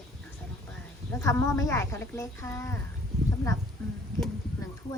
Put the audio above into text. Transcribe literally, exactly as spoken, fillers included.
ใส่ลงไป แล้วทำหม้อไม่ใหญ่ค่ะเล็กๆค่ะสำหรับกินหนึ่งถ้วย